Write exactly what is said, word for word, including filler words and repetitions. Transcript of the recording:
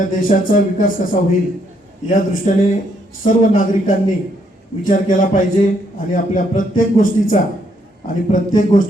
देशाचा विकास कसा होईल या दृष्टीने सर्व नागरिकांनी विचार केला पाहिजे आणि आपल्या प्रत्येक गोष्टीचा आणि प्रत्येक गोष्टी.